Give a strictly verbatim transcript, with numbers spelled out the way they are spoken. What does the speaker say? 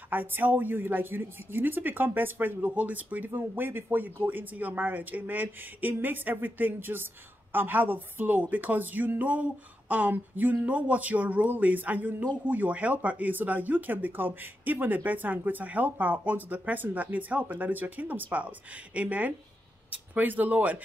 I tell you, you like you, you need to become best friends with the Holy Spirit even way before you go into your marriage. Amen. It makes everything just um have a flow, because you know um you know what your role is and you know who your helper is, so that you can become even a better and greater helper onto the person that needs help, and that is your kingdom spouse. Amen. Praise the Lord.